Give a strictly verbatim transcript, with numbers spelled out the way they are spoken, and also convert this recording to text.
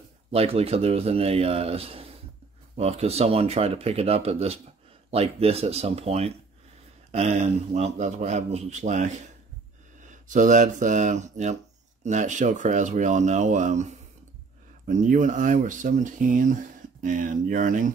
Likely because it was in a, uh, well, because someone tried to pick it up at this, like this at some point. And, well, that's what happens with shellac. So that's, uh, yep, Nat Shilkret, as we all know. Um, when you and I were seventeen and yearning.